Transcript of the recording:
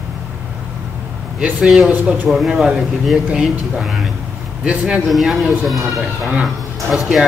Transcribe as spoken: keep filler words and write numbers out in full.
इसलिए उसको छोड़ने वाले के लिए कहीं ठिकाना नहीं। जिसने दुनिया में उसे ना पहचाना, उसके।